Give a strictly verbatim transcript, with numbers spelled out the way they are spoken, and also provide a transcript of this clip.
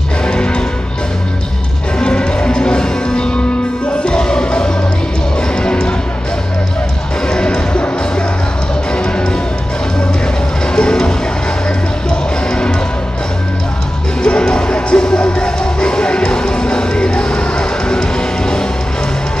No solo los domingos, como te chupo el dedo, mi santidad.